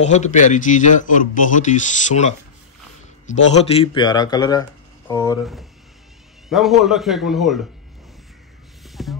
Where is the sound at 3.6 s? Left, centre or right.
Centre.